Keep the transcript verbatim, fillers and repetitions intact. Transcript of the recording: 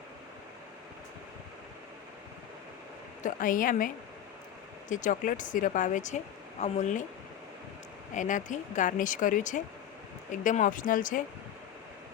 તો અહીંયા મેં જે ચોકલેટ સિરપ આવે છે અમૂલની, એનાથી ગાર્નિશ કર્યું છે. એકદમ ઓપ્શનલ છે.